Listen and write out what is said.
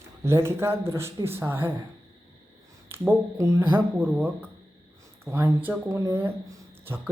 લેખિકા દ્રષ્ટિ શાહે બહુ કુનેહપૂર્વક વાંચકોને.